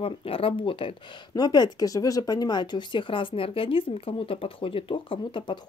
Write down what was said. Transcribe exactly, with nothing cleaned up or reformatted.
Работают. Но опять-таки же, вы же понимаете, у всех разный организм, кому-то подходит то, кому-то подходит.